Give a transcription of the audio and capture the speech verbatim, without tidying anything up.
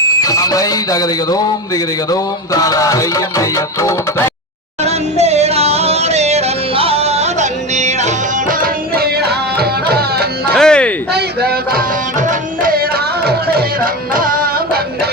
அமை தகதிகதோம் திகதிகதோம் தாராதையம் தையத்தோம். நன்னே நானே நன்னா தன்னே நானே நானே. ஏய். தைத தானே நானே நன்னா தன்னே.